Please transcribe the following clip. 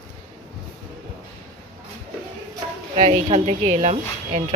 এইখান থেকে এলাম।